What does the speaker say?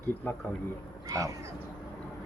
คิดมักเขาดี ครับ